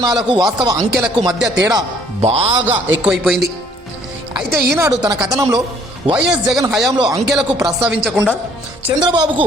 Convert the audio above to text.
వాస్తవ అంకెలకు మధ్య తేడా బాగా ఎక్కువైపోయింది. అయితే ఈనాడు తన కథనంలో వైఎస్ జగన్ హయాంలో అంకెలకు ప్రస్తావించకుండా చంద్రబాబుకు